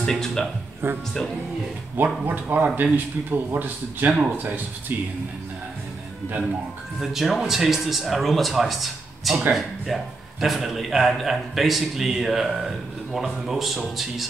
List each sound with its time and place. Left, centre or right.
0.0 s speech: centre
0.8 s speech: right
2.2 s speech: right
7.0 s speech: centre